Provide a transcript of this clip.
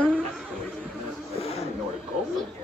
Escalation. And then it's just like, I don't even know where to go from here.